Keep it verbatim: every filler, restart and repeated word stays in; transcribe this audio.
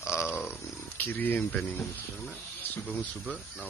කිරියෙන් පැනින් උතුරන සුබම සුබ නව.